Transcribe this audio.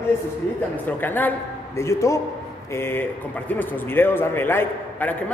Suscribirte a nuestro canal de YouTube, compartir nuestros videos, darle like para que más